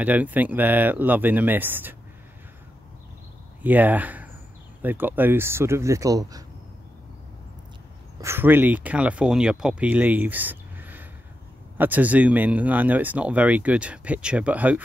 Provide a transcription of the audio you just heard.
I don't think they're love in a mist. Yeah, they've got those sort of little frilly California poppy leaves. That's a zoom in, and I know it's not a very good picture, but